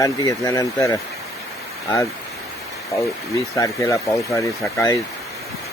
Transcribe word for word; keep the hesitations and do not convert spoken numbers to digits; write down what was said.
विश्रांती घेतल्यानंतर आज पाऊ वीस तारखेला पावसाने सकाळीच.